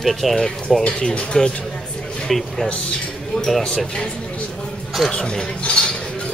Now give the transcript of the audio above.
Bit of quality, good, B plus, but that's it. Works for me.